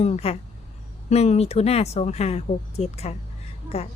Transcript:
1 ค่ะ 1 มิถุนา2567ค่ะกะ